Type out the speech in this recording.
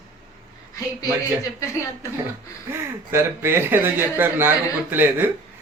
పేరు చెప్పారు అత్తమ్మ. సరే, పేరు ఏదో చెప్పారు, నాకు గుర్తులేదు.